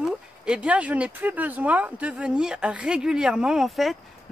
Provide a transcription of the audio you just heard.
Eh bien, je n'ai plus besoin de venir régulièrement en fait.